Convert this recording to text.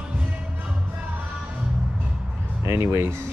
Anyways,